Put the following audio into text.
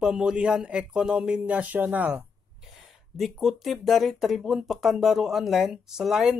pemulihan ekonomi nasional. Dikutip dari Tribun Pekanbaru Online, selain